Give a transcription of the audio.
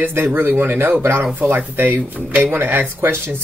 They really want to know, but I don't feel like that they want to ask questions.